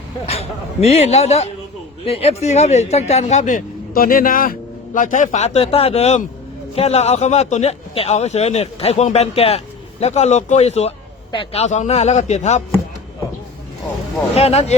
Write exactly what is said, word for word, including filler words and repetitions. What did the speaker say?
นี่แล้วเด้อ นี่ FC ครับนี่ช่างจันครับนี่ตัวนี้นะ เราใช้ฝาโตโยต้าเดิม แค่เราเอาคำว่าตัวเนี้ยแกะออกเฉยๆเนี่ยไขควงแบนแกะ แล้วก็โลโก้อีซูซุแปะกาวสองหน้าแล้วก็ติดทับ แค่นั้นเอง.